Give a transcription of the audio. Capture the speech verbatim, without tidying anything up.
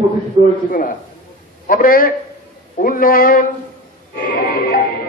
প্রতিষ্ঠিত হয়েছিল না। তবে উন্নয়ন।